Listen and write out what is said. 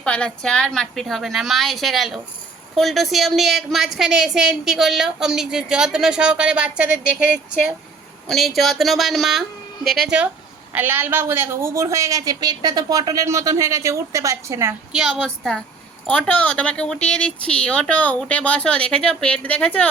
পালাচ্ছে, আর মারপিট হবে না। মা এসে গেল। ফুলটুসি অমনি এক মাঝখানে এসে এন্ট্রি করলো, অমনি যত্ন সহকারে বাচ্চাদের দেখে দিচ্ছে, উনি যত্নবান মা, দেখেছো? আর লালবাবু দেখো উবুর হয়ে গেছে, পেটটা তো পটলের মতন হয়ে গেছে, উঠতে পারছে না, কি অবস্থা। ওঠো, তোমাকে উঠিয়ে দিচ্ছি, ওঠো, উঠে বসো। দেখেছো পেট, দেখেছো?